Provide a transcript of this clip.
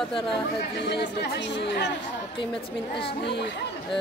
المبادرة هذه التي أقيمت من أجل.